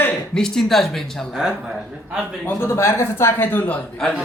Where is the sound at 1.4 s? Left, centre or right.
Centre.